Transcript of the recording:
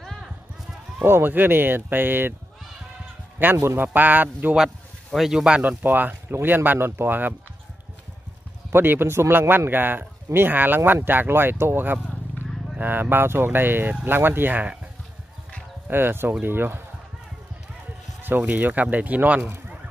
โอ้เมื่อคืนนี่ไป งานบุญพระป่าอยู่วัดโอ้ยอยู่บ้านดอนปอโรงเรียนบ้านดอนปอครับ พอดีเป็นซุ่มรางวัลก็มีหารางวัลจาก100โต๊ะครับ บ่าวโชคได้รางวัลที่5โชคดีอยู่ โชคดีอยู่ครับได้ที่นอน